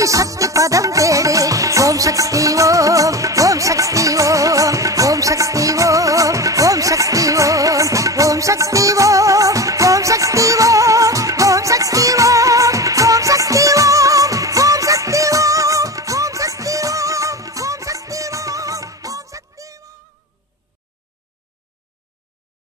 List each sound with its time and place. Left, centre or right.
0.0 s music: right